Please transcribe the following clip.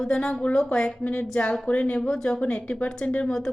সাবুদানাগুলো কয়েক মিনিট জাল করে নেব। যখন 80%-এর মতো।